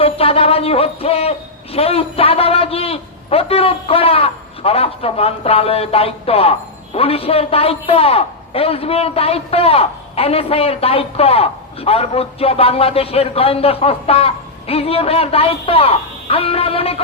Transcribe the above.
চাঁদাবাজি হচ্ছে, সেই চাঁদাবাজি প্রতিরোধ করা স্বরাষ্ট্র মন্ত্রণালয়ের দায়িত্ব, পুলিশের দায়িত্ব, এসবির দায়িত্ব, এনএসআই এর দায়িত্ব, সর্বোচ্চ বাংলাদেশের গোয়েন্দা সংস্থা ডিজিএফআই এর দায়িত্ব। আমরা মনে